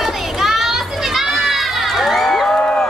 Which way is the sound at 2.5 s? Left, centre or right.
Centre.